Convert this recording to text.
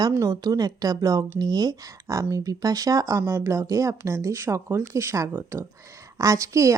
নতুন একটা ব্লগ নিয়ে। আমি বিপাশা, আমার ব্লগে আপনাদের সকলকে স্বাগত। আজকে।